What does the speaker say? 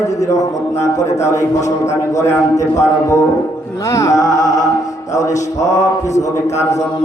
যদি রহমত না করে তাহলে এই ফসলটা আমি ঘরে আনতে পারবো না। তাহলে সব কিছু হবে কার জন্য?